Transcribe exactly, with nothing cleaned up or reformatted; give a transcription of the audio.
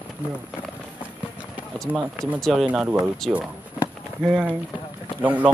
对。啊，这摆这摆教练哪愈来愈少啊？嘿啊。拢拢。